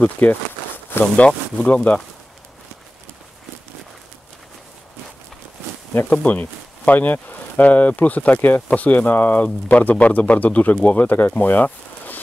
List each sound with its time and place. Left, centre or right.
0.0 s speech: left
1.1 s speech: left
1.9 s speech: left
6.0 s speech: left